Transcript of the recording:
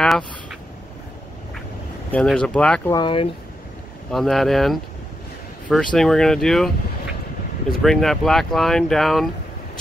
Half, and there's a black line on that end. First thing we're going to do is bring that black line down.